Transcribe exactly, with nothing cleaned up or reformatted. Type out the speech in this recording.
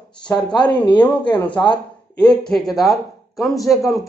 सरकारी नियमों के अनुसार एक ठेकेदार कम से कम।